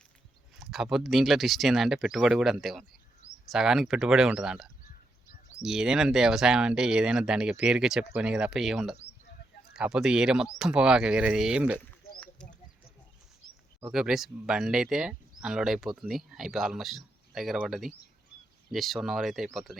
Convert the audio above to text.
కాకపోతే దీంట్లో ట్విస్ట్ ఏంటంటే పెట్టుబడి కూడా అంతే ఉంది, సగానికి పెట్టుబడి ఉంటుందంట. ఏదైనా అంతే, వ్యవసాయం అంటే ఏదైనా దానికి పేరుకే చెప్పుకునే తప్ప ఏముండదు. కాకపోతే ఏరియా మొత్తం పొగాకు, వేరేది ఏం లేదు. ఓకే ఫ్రెండ్స్, బండి అయితే అన్లోడ్ అయిపోతుంది, అయిపోయి ఆల్మోస్ట్ దగ్గర పడ్డది. జస్ట్ 1 అవర్ అయితే అయిపోతుంది.